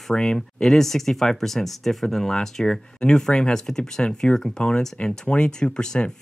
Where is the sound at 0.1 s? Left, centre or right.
Centre.